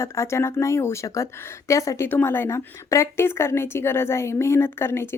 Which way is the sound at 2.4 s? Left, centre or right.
Left.